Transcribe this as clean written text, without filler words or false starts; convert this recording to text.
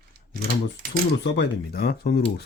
이걸 한번 손으로 써봐야 됩니다. 손으로.